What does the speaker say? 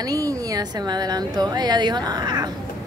Niña se me adelantó. Ella dijo, no.